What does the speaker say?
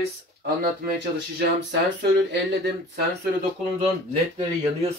Anlatmaya çalışacağım. Sensörü elledim. Sensörü dokundum. LED'leri yanıyor.